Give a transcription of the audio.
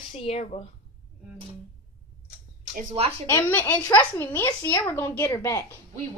Sierra. Mm-hmm. It's washable. And trust me, me and Sierra gonna get her back. We